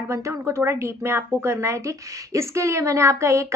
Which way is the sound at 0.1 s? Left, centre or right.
Right.